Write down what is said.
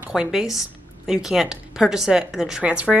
Coinbase. You can't purchase it and then transfer